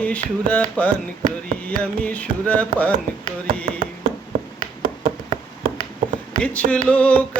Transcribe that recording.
সুরা পান করি, আমি সুরা পান করি। কিছু লোক।